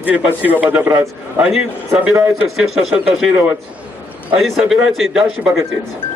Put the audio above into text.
Под себя подобрать. Они собираются всех шантажировать. Они собираются и дальше богатеть.